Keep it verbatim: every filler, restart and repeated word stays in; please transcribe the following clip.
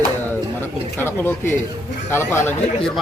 మనకు కడపలోకి కలపాలని తీర్మానం.